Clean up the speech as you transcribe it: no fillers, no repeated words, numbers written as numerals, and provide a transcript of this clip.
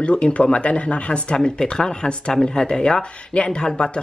Une pommade. أنا هنا راح نستعمل pétrin، راح نستعمل هدايا. اللي عندها ال batteur.